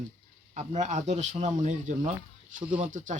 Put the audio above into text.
আপনার আদর সোনামণির জন্য শুধুমাত্র।